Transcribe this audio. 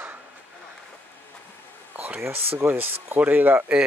これはすごいです。これが、